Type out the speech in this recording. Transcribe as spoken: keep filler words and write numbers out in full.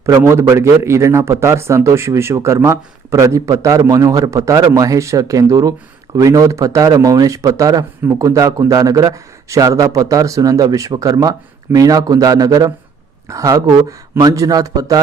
ಪ್ರಮೋದ್ ಬಡ್ಗೇರ್, ಈರಣ್ಣ ಪತ್ತಾರ್, ಸಂತೋಷ್ ವಿಶ್ವಕರ್ಮ, ಪ್ರದೀಪ್ ಪತ್ತಾರ್, ಮನೋಹರ್ ಪತ್ತಾರ್, ಮಹೇಶ್ ಕೆಂದೂರು, ವಿನೋದ್ ಪತ್ತಾರ್, ಮೌನೇಶ್ ಪತ್ತಾರ್, ಮುಕುಂದ ಕುಂದಾನಗರ, ಶಾರದಾ ಪತ್ತಾರ್, ಸುನಂದ ವಿಶ್ವಕರ್ಮ, ಮೀನಾ ಕುಂದಾನಗರ ಹಾಗೂ ಮಂಜುನಾಥ್ ಪತ್ತಾರ್.